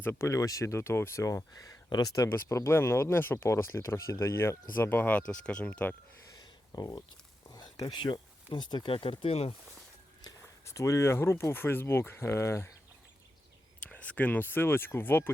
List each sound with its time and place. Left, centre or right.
0.0 s speech: left
0.3 s speech: left
2.3 s speech: left; by 5.9 s centre
6.3 s a sound: left
8.5 s speech: left
10.7 s speech: left
13.8 s speech: centre